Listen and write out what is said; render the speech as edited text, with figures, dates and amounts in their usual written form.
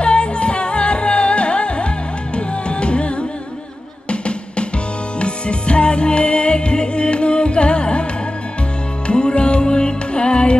사람 이 세상에 그 누가 부러울까요?